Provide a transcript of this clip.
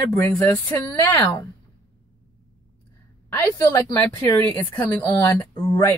It brings us to now. I feel like my period is coming on right